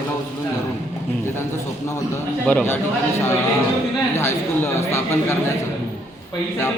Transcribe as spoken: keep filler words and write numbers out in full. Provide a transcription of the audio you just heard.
उचलून धरून ते त्यांचं स्वप्न होतं बरोबर. या ठिकाणी शाळा म्हणजे हायस्कूल स्थापन करण्याचं. त्या.